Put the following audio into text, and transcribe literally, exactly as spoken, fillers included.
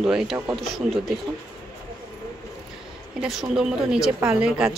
এটাও কত সুন্দর দেখুন, এটা সুন্দর মতো নিচে পার্লের কাজ।